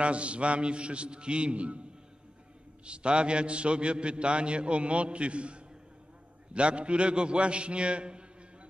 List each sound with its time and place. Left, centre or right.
0.0 s a man's voice: right
2.8 s a man's voice: right